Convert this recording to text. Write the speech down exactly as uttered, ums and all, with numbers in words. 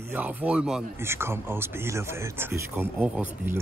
Jawohl, Mann. Ich komme aus Bielefeld. Ich komme auch aus Bielefeld.